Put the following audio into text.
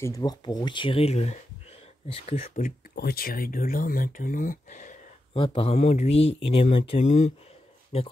C'est de voir pour retirer le... Est-ce que je peux le retirer de là maintenant? Ouais, apparemment, lui, il est maintenu. D'accord.